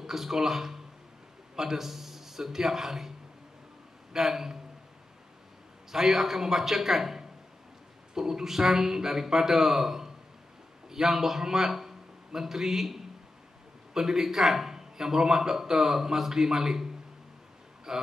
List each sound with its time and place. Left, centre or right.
0.0 s a man's voice: centre
4.1 s a man's voice: centre
5.9 s a man's voice: centre